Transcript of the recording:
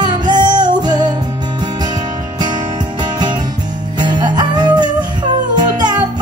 Over. I will hold out.